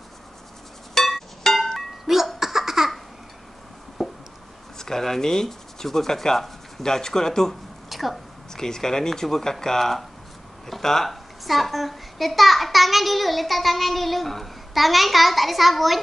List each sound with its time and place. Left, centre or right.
0.9 s music: centre
2.1 s laughter: centre
4.0 s a sound: centre
4.7 s speech: centre
7.9 s a sound: centre
8.5 s speech: centre
11.4 s a child's voice: centre